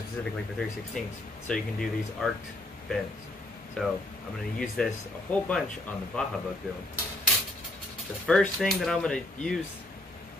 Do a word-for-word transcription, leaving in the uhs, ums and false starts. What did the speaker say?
Specifically for three sixteenths, so you can do these arced bends. So I'm gonna use this a whole bunch on the Baja Bug build. The first thing that I'm gonna use